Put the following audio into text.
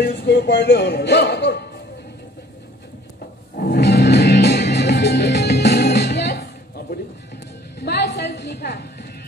Use কৰিব পাৰিলে হ'ল আৰু। যাওঁ, আঁতৰ। Yes. আপুনি? Myself Likha.